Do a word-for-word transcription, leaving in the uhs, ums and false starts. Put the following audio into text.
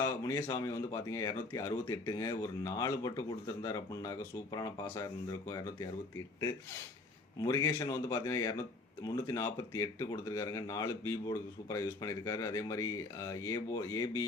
முனியசாமி வந்து பார்த்தீங்கன்னா இரநூத்தி அறுபத்தி எட்டுங்க. ஒரு நாலு மட்டும் கொடுத்துருந்தார் அப்படின்னாக்க சூப்பரான பாஸாக இருந்திருக்கும். இரநூத்தி அறுபத்தி எட்டு. முருகேசன் வந்து பார்த்தீங்கன்னா இரநூத் முந்நூற்றி நாற்பத்தி எட்டு கொடுத்துருக்காருங்க. நாலு பி போர்டுக்கு சூப்பராக யூஸ் பண்ணியிருக்காரு. அதே மாதிரி ஏ போ ஏபி.